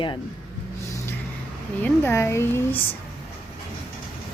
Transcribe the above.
Ayan. Ayan guys.